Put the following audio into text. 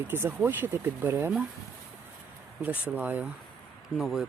Які захочете, підберемо. Висилаю новою.